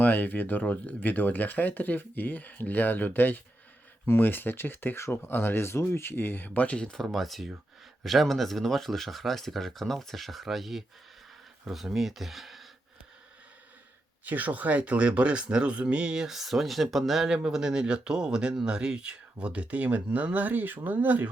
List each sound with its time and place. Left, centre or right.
0.0 s speech: left
6.9 s speech: centre
14.3 s speech: right